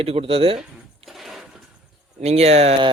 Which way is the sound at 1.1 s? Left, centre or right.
Centre.